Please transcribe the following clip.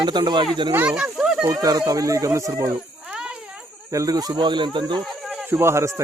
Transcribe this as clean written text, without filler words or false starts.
ತಂಡ ತಂಡವಾಗಿ ಜನಗಳು ಹೋಗ್ತಾ ಇರೋ ತಾವಿಲ್ಲಿ ಗಮನಿಸಿರ್ಬೋದು. ಎಲ್ರಿಗೂ ಶುಭವಾಗಲಿ ಅಂತಂದು ಶುಭ ಹಾರೈಸ್ತಾ.